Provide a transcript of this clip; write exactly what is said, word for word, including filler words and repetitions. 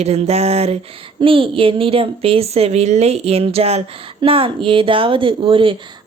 இருந்தார். நீ என்னிடம் பேசவில்லை என்றால் நான் ஏதாவது ஒரு